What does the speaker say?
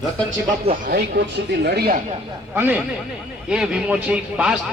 રતનસિંહ બાપુ high court સુધી લડ્યા અને એ વીમો છે પાસ.